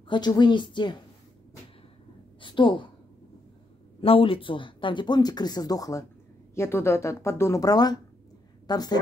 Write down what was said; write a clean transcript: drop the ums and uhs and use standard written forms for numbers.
Хочу вынести стол на улицу. Там, где, помните, крыса сдохла. Я туда этот поддон убрала. Там стоит.